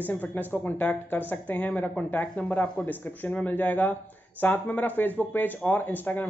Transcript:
Fitness को contact कर सकते हैं। मेरा कॉन्टैक्ट नंबर आपको डिस्क्रिप्शन में मिल जाएगा। साथ में मेरा फेसबुक पेज और इंस्टाग्राम।